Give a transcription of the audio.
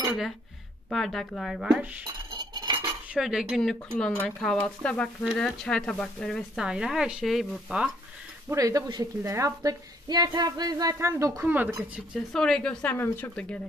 Böyle bardaklar var. Şöyle günlük kullanılan kahvaltı tabakları, çay tabakları vesaire her şey burada. Burayı da bu şekilde yaptık. Diğer tarafları zaten dokunmadık açıkçası. Orayı göstermeme çok da gerek